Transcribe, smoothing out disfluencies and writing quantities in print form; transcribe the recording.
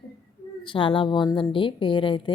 చాలా బాగుందండి పేరైతే.